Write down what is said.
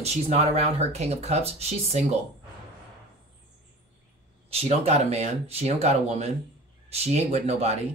She's not around her King of Cups. She's single. She don't got a man. She don't got a woman. She ain't with nobody.